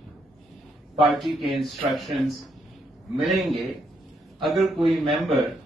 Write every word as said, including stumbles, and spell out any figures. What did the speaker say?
Party के instructions मिलेंगे। अगर कोई मेंबर।